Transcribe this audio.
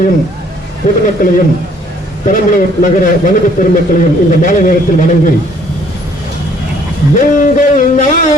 பொதுமக்களையும் பெரம்பலூர் நகர வணிக பெருமக்களையும் இந்த மாலை நேரத்தில் வணங்கி எங்கள்.